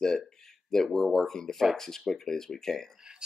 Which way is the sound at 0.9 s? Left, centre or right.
Centre.